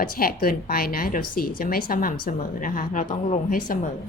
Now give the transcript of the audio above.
แฉะเกินไปนะเดี๋ยวสีจะไม่สม่ำเสมอนะคะ เราต้องลงให้เสมอ